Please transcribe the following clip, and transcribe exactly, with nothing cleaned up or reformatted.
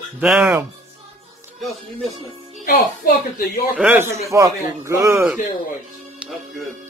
Damn. Justin, you missing it. Oh, fuck, it's a York It's Peppermint fucking good. Steroids. That's good.